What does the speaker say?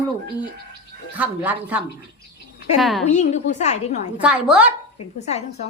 ลูกอีค่ำลันค่ำน่ะ เป็น ค่ะ ผู้หญิงหรือผู้ชายเด็กหน่อย ผู้ชายเบิด เป็นผู้ชายทั้งสอง